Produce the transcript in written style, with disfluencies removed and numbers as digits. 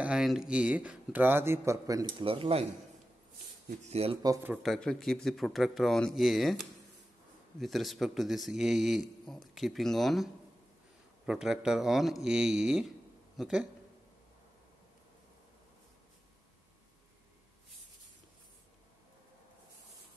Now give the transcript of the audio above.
And E, draw the perpendicular line. With the help of protractor, keep the protractor on A with respect to this AE, keeping on protractor on AE, okay.